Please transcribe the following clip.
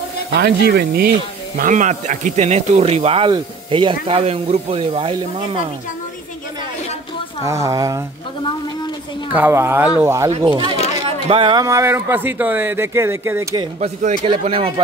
Angie, vení. Mamá, aquí tenés tu rival. Ella estaba en un grupo de baile, mamá. No dicen que sabe tal cosa. Ajá. Porque más o menos le enseñan. Cabal o algo. Vaya, vamos a ver un pasito de qué. Un pasito de qué le ponemos.